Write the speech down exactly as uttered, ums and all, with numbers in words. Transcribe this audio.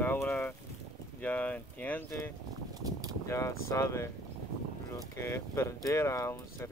Laura ya entiende, ya sabe lo que es perder a un ser.